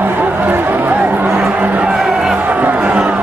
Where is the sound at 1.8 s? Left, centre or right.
Centre.